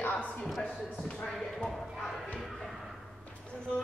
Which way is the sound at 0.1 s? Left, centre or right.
Centre.